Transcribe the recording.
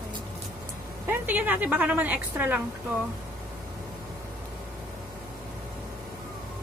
Pero tingnan natin, baka naman extra lang to.